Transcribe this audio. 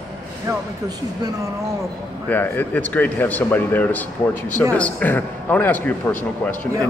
help me because she's been on all of them. Yeah, it's great to have somebody there to support you. So this, I want to ask you a personal question.